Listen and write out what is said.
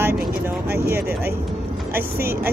Driving, you know, I hear that I see I.